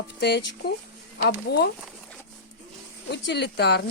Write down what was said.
Аптечку або утилітарний.